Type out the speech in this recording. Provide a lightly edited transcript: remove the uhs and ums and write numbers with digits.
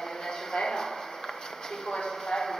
Naturel, éco-responsable.